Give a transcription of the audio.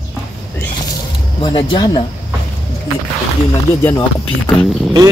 Bwana jana unajua jana wakupika.